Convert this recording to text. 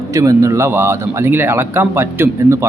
പറ്റുമെന്നുള്ള വാദം, അല്ലെങ്കിൽ അളക്കാൻ പറ്റും എന്ന്.